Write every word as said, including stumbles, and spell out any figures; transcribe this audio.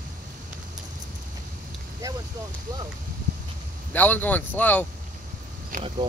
That one's going slow. That one's going slow. Not going.